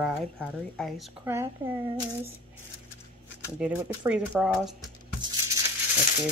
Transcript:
Dry powdery ice crackers. We did it with the freezer frost. Let's see.